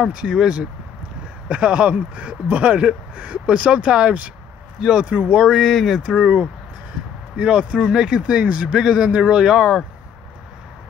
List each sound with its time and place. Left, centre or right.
0.1 s speech: centre
5.0 s speech: right
5.4 s speech: centre
5.9 s speech: centre
8.7 s speech: centre